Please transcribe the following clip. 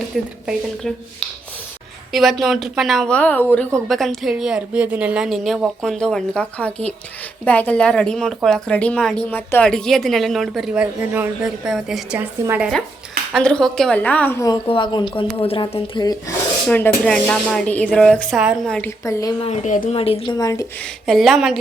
ಇರ್ತಿದ್ರಪ್ಪ ಈಗನ್ಕ್ರು. ಇವತ್ತು ನೋಡ್ರಿಪ್ಪ, ನಾವು ಊರಿಗೆ ಹೋಗ್ಬೇಕಂತ ಹೇಳಿ ಅರ್ಬಿ ಅದನ್ನೆಲ್ಲ ನಿನ್ನೆ ಒಕ್ಕೊಂಡು ಒಣ್ಗಾಕ್ ಹಾಕಿ, ಬ್ಯಾಗೆಲ್ಲ ರೆಡಿ ಮಾಡ್ಕೊಳಕ್ಕೆ ರೆಡಿ ಮಾಡಿ, ಮತ್ತು ಅಡುಗೆ ಅದನ್ನೆಲ್ಲ ನೋಡ್ಬರ್ರಿ. ಇವಾಗ ನೋಡ್ಬರ್ರಿಪ್ಪ, ಇವತ್ತು ಎಷ್ಟು ಜಾಸ್ತಿ ಮಾಡ್ಯಾರ. ಅಂದ್ರೆ ಹೋಗ್ತೇವಲ್ಲ, ಹೋಗುವಾಗ ಉಣ್ಕೊಂಡು ಹೋದ್ರಾತಂತ ಹೇಳಿ ಒಂದು ಡಬ್ರಿ ಅನ್ನ ಮಾಡಿ, ಇದ್ರೊಳಗೆ ಸಾರು ಮಾಡಿ, ಪಲ್ಯ ಮಾಡಿ, ಅದು ಮಾಡಿ, ಇದು ಮಾಡಿ, ಎಲ್ಲ ಮಾಡಿ.